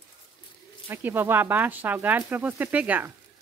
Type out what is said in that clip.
Aqui, vovó abaixar o galho pra você pegar.